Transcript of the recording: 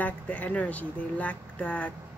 Lack the energy, they lack the